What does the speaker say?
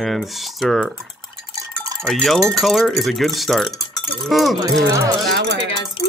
And stir. A yellow color is a good start. Okay, guys.